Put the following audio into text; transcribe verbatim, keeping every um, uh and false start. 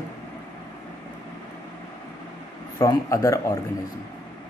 From other organism.